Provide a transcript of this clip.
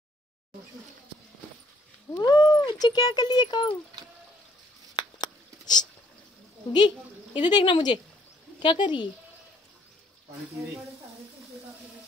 अच्छा क्या कर लिए काऊ? उगी इधर देखना मुझे, क्या कर रही है? पानी पी रही।